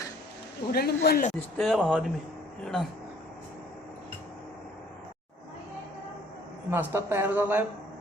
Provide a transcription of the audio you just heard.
एवढं बोललं. दिसतंय का भावाने मी इकडं? नाश्ता तयार झालाय.